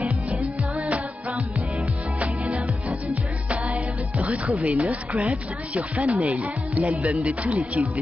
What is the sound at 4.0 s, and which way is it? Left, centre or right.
Speech, right.